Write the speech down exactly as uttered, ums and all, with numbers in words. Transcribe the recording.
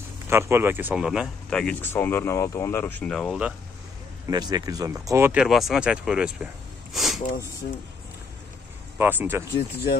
Тартып коелу, байке, салондорун, э. Так, ички салондорун абалы, туугандар, ушундай абалда. Мерс эки жүз он бир. Колго тиер баасы канча, айтып көрбөйсүзбү? Баасын Баасын. Жети жарым.